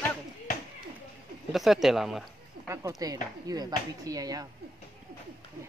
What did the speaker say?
တသွဲၣ်တဲာ်လီၤမး, ဘၣ်ကျိတဲာ်လီၤ ယွဲဘၣ်ဖံထံယၤယၤ.